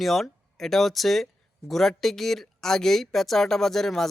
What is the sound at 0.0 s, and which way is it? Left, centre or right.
Speech, centre.